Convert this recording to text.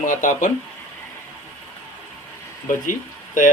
मग आता आपण भजी तयार.